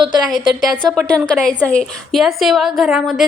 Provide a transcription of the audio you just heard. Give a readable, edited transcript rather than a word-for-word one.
स्तोत्र आहे तर त्याचं पठण करायचं आहे. या सेवा घरामध्ये.